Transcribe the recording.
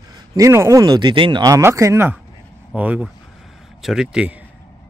니는 옷 어디 돼 있나? 아, 마크 했나? 어이구, 저랬디.